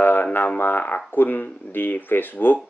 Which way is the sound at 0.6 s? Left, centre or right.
Left.